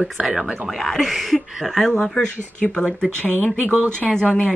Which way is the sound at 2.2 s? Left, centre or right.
Centre.